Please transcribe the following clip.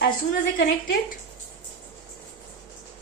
As soon as I connect it,